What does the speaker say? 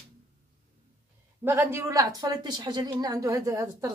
ما غنديروا لا عطفه لا حتى شي حاجة، لأن عنده هذا الطرز.